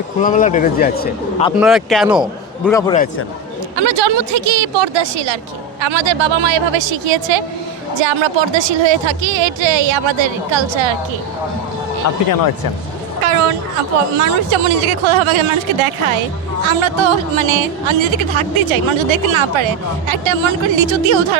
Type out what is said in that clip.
খোলামেলা ড্রেস যাচ্ছে, আপনারা কেন বোরকা পরে আছেন? আমরা জন্ম থেকেই পর্দাশীল আর কি। আমাদের বাবা মা এভাবে শিখিয়েছে যে আমরা পর্দাশীল হয়ে থাকি, এটাই আমাদের কালচার আর কি। আপনি কেন আছেন? কারণ মানুষ যেমন নিজেকে খোলাভাবে মানুষকে দেখায়, আমরা তো মানে নিজেদেরকে ঢাকতে চাই, মানুষ দেখতে না পারে। একটা মনে করেন লিচু দিয়ে উদাহরণ।